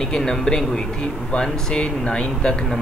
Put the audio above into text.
कि नंबरिंग हुई थी 1 से 9 तक।